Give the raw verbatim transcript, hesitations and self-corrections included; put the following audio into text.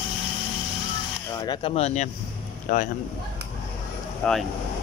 Rồi rất cảm ơn em. Rồi rồi.